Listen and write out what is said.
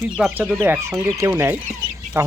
Piece বাচ্চা যদি একসঙ্গে কেউ নেয়।